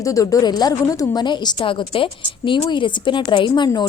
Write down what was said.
ದೊಡ್ಡೋರೆಲ್ಲರಿಗೂ ತುಂಬಾ ಇಷ್ಟ ಆಗುತ್ತೆ. ನೀವು ಈ ರೆಸಿಪಿನ ಟ್ರೈ ಮಾಡಿ ನೋಡಿ.